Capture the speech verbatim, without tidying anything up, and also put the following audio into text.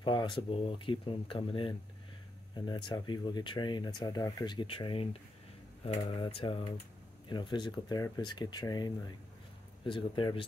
Possible while keeping them coming in. And that's how people get trained. That's how doctors get trained. Uh, that's how, you know, physical therapists get trained. Like physical therapists.